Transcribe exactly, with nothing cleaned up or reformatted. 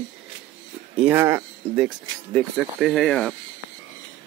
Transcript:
यहाँ देख देख सकते हैं आप।